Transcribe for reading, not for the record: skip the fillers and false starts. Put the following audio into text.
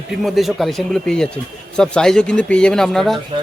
ফিফটির মধ্যে সব কালেকশনগুলো পেয়ে যাচ্ছেন, সব সাইজও কিন্তু পেয়ে যাবেন আপনারা।